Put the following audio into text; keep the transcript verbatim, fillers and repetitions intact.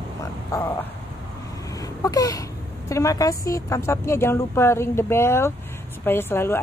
Mantap. Oke, terima kasih thumbs up-nya. Jangan lupa ring the bell supaya selalu.